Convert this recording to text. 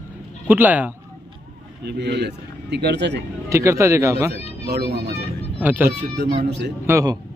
कुठला आहे हा? तिकडचाच आहे. तिकडचाच आहे का आपण? बाळू मामाचा. अच्छा. प्रसिद्ध माणूस आहे. हो हो.